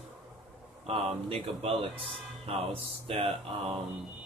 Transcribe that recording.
Niko Bellic's house that.